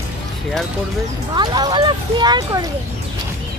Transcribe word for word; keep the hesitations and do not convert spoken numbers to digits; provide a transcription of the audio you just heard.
Share করবেন, ভালো ভালো শেয়ার করবেন।